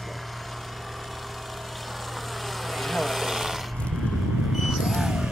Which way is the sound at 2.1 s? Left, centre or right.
Centre.